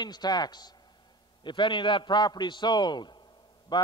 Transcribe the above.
Tax if any of that property is sold.